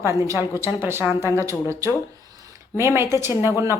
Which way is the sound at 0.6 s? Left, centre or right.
Right.